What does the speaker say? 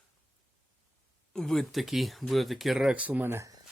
Вид такий, буде такий рекс у мене.